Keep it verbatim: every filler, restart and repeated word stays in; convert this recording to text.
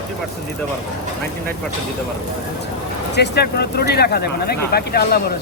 Percent দিতে পারবো, ninety nine percent দিতে পারবো। চেষ্টার কোনো ত্রুটি রাখা যাবে না নাকি? বাকিটা আল্লাহ ভরসা।